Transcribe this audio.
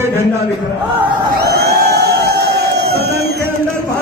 झंडा दिख रहा है। सदन के अंदर।